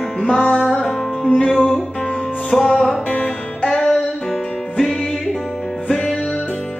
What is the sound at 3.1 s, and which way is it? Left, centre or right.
Music, left.